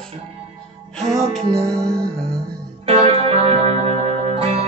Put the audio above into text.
How can I?